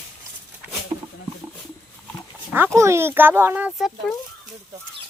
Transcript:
ആ കുഴിക്കാ പോണ എപ്പോഴും. ഇതെടുത്തോ.